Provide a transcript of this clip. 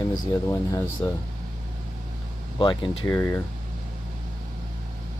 As the other one, has the black interior.